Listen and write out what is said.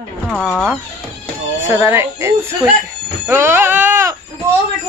Aw. So that it squeaked. Oh! The walls are